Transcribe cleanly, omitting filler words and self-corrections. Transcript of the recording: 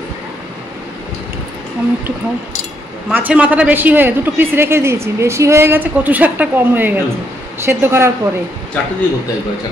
আমি একটু খাও। মাছের মাথাটা বেশি হয়ে গেছে, দুটো পিস রেখে দিয়েছি, বেশি হয়ে গেছে, কচু শাকটা কম হয়ে গেছে সেদ্ধ করার পরে। চারটে দিয়ে করতে হয়।